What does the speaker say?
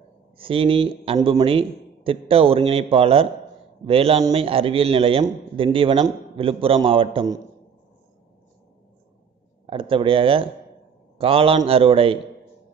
சீனி அன்புமணி, திட்ட ஒருங்கிணைப்பாளர், வேளாண்மை அறிவியல் நிலையம், திண்டிவனம், விழுப்புரம் மாவட்டம். அடுத்தபடியாக காளான் அறுவடை.